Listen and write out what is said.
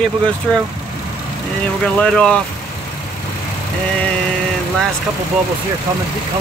Cable goes through, and we're gonna let it off. And last couple bubbles here coming